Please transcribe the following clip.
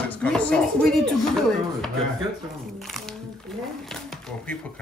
It's gone soft. We need to Google it. 4-4, hein. Well, people can.